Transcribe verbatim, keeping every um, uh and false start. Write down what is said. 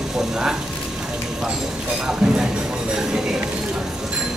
คนนะให้มีความสุขสุขภาพแข็งแรงทุกคนเลย